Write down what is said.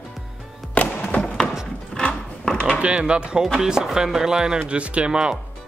Okay, and that whole piece of fender liner just came out.